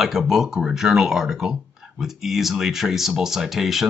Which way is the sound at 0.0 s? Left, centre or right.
Centre.